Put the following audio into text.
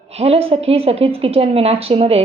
Hello Sakhi, सखीज kitchen मीनाक्षीमध्ये.